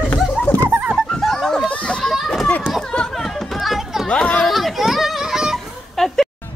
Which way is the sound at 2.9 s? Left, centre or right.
Centre.